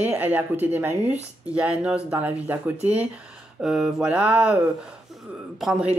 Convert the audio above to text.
Elle est à côté d'Emmaüs, il y a un os dans la ville d'à côté. Voilà, prendrez.